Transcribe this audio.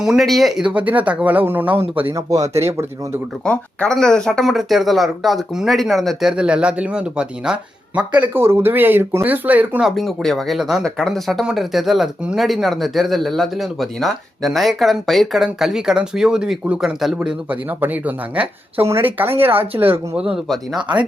முன்னாடியே இது பற்றின தகவலை ஒன்று ஒன்றா வந்து பார்த்தீங்கன்னா தெரியப்படுத்திட்டு வந்துகிட்டு இருக்கோம். கடந்த சட்டமன்ற தேர்தலாக இருக்கட்டும், அதுக்கு முன்னாடி நடந்த தேர்தல் எல்லாத்துலேயுமே வந்து பார்த்தீங்கன்னா மக்களுக்கு ஒரு உதவியாக இருக்கணும், யூஸ்ஃபுல்லாக இருக்கணும் அப்படிங்கக்கூடிய வகையில் தான் இந்த கடந்த சட்டமன்ற தேர்தல், அதுக்கு முன்னாடி நடந்த தேர்தல் எல்லாத்துலேயும் வந்து பார்த்தீங்கன்னா இந்த நகைக்கடன், பயிர்க்கடன், கல்வி கடன், சுய உதவி குழு கடன் தள்ளுபடி வந்து பார்த்தீங்கன்னா பண்ணிட்டு வந்தாங்க. ஸோ முன்னாடி கலைஞர் ஆட்சியில் இருக்கும்போது வந்து பார்த்தீங்கன்னா அனைத்து